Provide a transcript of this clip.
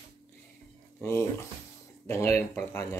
Ini dengerin pertanyaan.